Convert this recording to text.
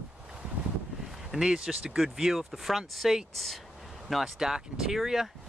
And there's just a good view of the front seats. Nice dark interior.